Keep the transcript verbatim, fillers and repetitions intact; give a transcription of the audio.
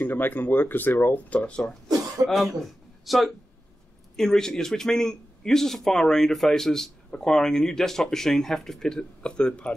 To make them work because they're old. So, sorry. Um, so, in recent years, which meaning users of FireWire interfaces acquiring a new desktop machine have to fit a third-party.